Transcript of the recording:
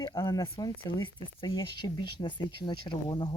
Але на сонці листя стає ще більш насичено червоного.